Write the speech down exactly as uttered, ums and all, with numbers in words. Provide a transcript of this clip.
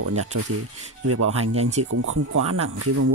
Nhật rồi thì việc bảo hành thì anh chị cũng không quá nặng khi mà mua.